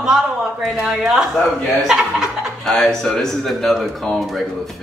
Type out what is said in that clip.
Model walk right now, y'all. Stop gassing me. Alright, so this is another calm regular fit.